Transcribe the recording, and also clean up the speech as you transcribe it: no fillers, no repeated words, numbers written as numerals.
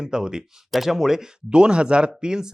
होती. त्याच्यामुळे 2003.